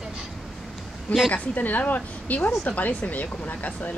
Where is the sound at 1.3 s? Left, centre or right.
Left.